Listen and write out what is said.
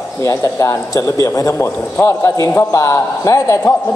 บริหารจัดการ จัดระเบียบให้ทั้งหมด ทอดกฐินพระป่า แม้แต่ทอด